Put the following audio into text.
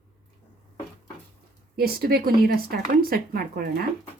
ಎಷ್ಟು ಬೇಕು ನೀರಷ್ಟು ಹಾಕೊಂಡು ಸೆಟ್ ಮಾಡ್ಕೊಳ್ಳೋಣ.